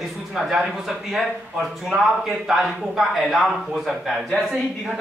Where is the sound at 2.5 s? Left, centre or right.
Centre.